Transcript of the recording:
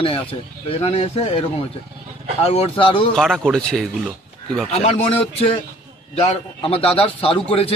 আসে তো এখানে এসে এরকম হয়েছে। আর ওর সারু কারা করেছে এগুলো কি ভাবছেন? আমার মনে হচ্ছে যার আমার দাদার সারু করেছে।